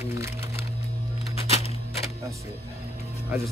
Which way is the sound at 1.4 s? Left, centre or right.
Centre.